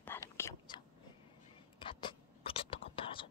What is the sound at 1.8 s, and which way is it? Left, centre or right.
Whispering, centre.